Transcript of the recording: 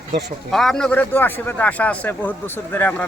দর্শক। হ্যাঁ, আপনার ঘরে দোয়া আশীর্বাদ আশা আছে, বহুত বছর ধরে আমরা।